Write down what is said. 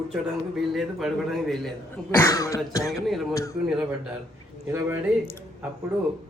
కూర్చోడానికి వీల్లేదు, పడుకోవడానికి వీల్లేదు. ముగ్గురు నిలబడొచ్చాక ముగ్గురు నిలబడ్డారు. నిలబడి అప్పుడు.